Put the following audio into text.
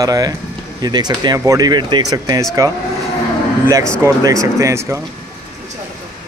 रहा है। ये देख सकते हैं, बॉडी वेट देख सकते हैं इसका, लेग स्कोर देख सकते हैं इसका।